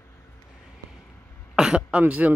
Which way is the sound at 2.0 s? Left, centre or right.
Right.